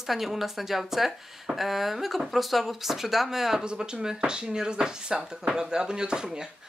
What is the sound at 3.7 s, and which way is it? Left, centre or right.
Speech, centre.